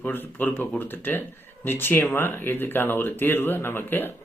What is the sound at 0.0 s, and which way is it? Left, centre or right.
Speech, left.